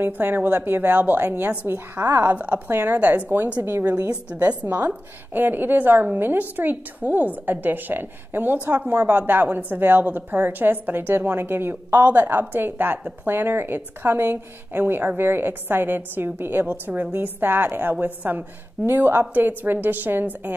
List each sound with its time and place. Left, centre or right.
0.0 s a woman's voice: right